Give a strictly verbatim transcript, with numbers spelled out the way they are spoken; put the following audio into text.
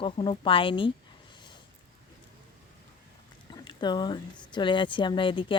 কখনো পায়নি। তো চলে যাচ্ছি আমরা এদিকে।